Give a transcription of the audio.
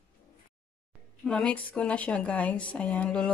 Na-mix ko na siya guys. Ayan,